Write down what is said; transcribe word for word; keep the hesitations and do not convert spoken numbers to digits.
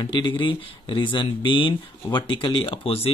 Degree, reason being vertically opposite.